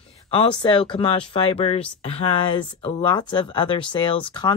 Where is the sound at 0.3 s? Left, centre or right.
Centre.